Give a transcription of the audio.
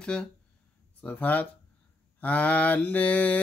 ጽፋት። ሃሌ።